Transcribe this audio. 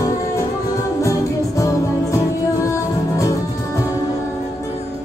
Want my tears go back to your eyes.